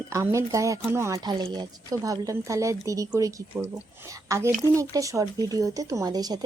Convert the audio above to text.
আমের গায়ে এখনও আঠা লেগে আছে। তো ভাবলাম তাহলে আর দেরি করে কি করব। আগের দিন একটা শর্ট ভিডিওতে তোমাদের সাথে।